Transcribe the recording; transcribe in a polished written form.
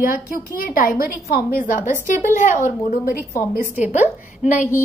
क्योंकि ये dimeric form में ज्यादा स्टेबल है और मोनोमेरिक फॉर्म में स्टेबल नहीं।